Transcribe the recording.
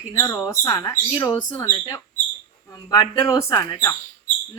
റോസാണ്. ഈ റോസ് വന്നിട്ട് ബഡ് റോസാണ് കേട്ടോ.